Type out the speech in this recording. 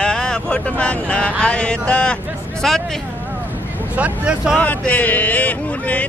Vote माग्न आए त सत्य सत्य सत्य हुने।